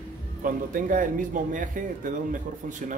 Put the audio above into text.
Cuando tenga el mismo ohmiaje te da un mejor funcionamiento.